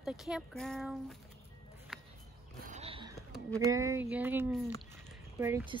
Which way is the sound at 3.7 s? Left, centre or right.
Centre.